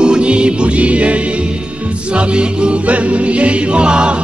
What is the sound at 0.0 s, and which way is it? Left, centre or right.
Music, right.